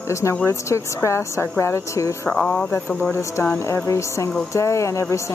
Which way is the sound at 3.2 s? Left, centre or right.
Left.